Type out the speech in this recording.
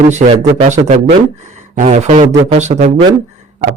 Share দিয়ে পাশে থাকবেন, ফলো দিয়ে পাশে থাকবেন।